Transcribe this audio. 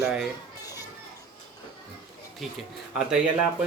आहे. ठीक आहे, आता याला आपण.